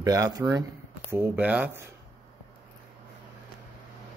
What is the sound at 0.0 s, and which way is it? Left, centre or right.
Speech, centre.